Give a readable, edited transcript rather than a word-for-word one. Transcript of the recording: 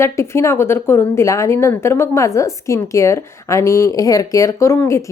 Tiffin अगोदर करून दिला आणि नंतर मग माझं स्किन केअर आणि हेअर केअर करून घेतली.